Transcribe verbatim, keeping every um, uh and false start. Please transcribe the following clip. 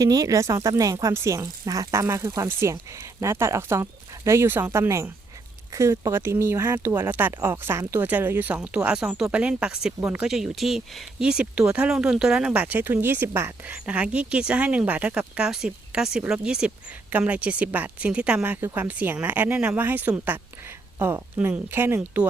ทีนี้เหลือ สองตำแหน่งความเสี่ยงนะคะ ตามมาคือความเสี่ยงนะตัดออกสองเหลืออยู่ สองตำแหน่ง คือปกติมีอยู่ ห้า ตัวเราตัดออก สาม ตัวจะเหลืออยู่ สอง ตัว เอา สอง ตัวไปเล่นปัก สิบ บนก็จะอยู่ที่ ยี่สิบ ตัว ถ้าลงทุนตัวละ หนึ่ง บาทใช้ทุน ยี่สิบ บาทนะคะยี่กิจะให้ หนึ่ง บาทเท่ากับ เก้าสิบ เก้าสิบลบยี่สิบกำไร เจ็ดสิบ บาท สิ่งที่ตามมาคือความเสี่ยงนะ แอดแนะนำว่าให้สุ่มตัด ออก หนึ่ง แค่ หนึ่ง ตัว